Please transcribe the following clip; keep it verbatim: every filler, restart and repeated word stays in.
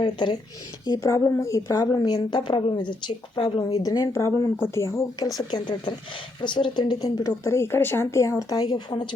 ಹೇಳ್ತಾರೆ. ಈ ಪ್ರಾಬ್ಲಮ್ ಈ ಪ್ರಾಬ್ಲಮ್ ಎಂಥ ಪ್ರಾಬ್ಲಮ್ ಇದು, ಚಿಕ್ಕ ಪ್ರಾಬ್ಲಮ್, ಇದನ್ನೇನು ಪ್ರಾಬ್ಲಮ್ ಅನ್ಕೋತೀಯ, ಹೋಗಿ ಕೆಲಸಕ್ಕೆ ಅಂತ ಹೇಳ್ತಾರೆ. ಈ ಕಡೆ ಸೂರ್ಯ ತಿಂಡಿ ತಿಂದ್ಬಿಟ್ಟು ಹೋಗ್ತಾರೆ. ಈ ಕಡೆ ಶಾಂತಿ ಅವ್ರ ತಾಯಿಗೆ ಫೋನ್ ಹಚ್ಚಿ.